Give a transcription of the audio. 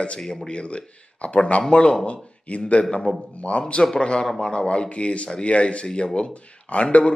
செய்ய முடிகிறது. அப்ப நம்மளும் இந்த நம்ம மாம்ச பிரகாரமான வாழ்க்கையை சரியாய் செய்யவும் ஆண்டவர்.